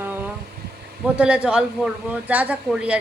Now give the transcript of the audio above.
বোতলে জল ভরবো, যা যা করি আর।